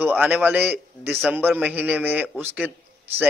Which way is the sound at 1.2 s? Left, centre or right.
Right.